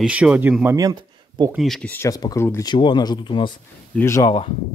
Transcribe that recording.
Еще один момент по книжке сейчас покажу, для чего она же тут у нас лежала.